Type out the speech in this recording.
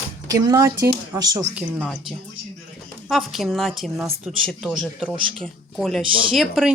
В кімнаті, а що в кімнаті? А в кімнаті в нас тут ще теж трошки. Коля ще.